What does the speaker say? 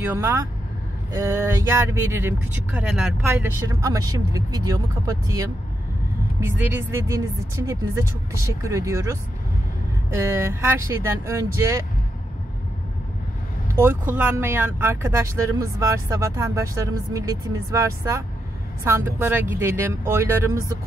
Videoma yer veririm. Küçük kareler paylaşırım ama şimdilik videomu kapatayım. Bizleri izlediğiniz için hepinize çok teşekkür ediyoruz. Her şeyden önce oy kullanmayan arkadaşlarımız varsa, vatandaşlarımız, milletimiz varsa sandıklara gidelim. Oylarımızı